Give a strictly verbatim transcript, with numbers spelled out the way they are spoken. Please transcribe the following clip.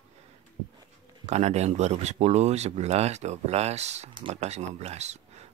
Kan ada yang dua ribu sepuluh, sebelas, dua belas, empat belas, lima belas.